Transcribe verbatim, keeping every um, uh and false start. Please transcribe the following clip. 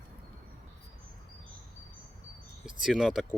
Ціна такого.